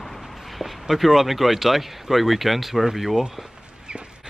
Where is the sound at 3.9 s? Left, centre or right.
Right.